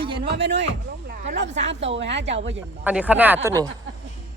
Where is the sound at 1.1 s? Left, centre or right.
Right.